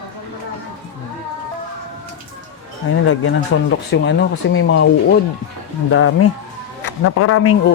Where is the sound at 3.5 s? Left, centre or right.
Left.